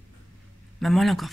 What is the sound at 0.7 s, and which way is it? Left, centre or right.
Speech, centre.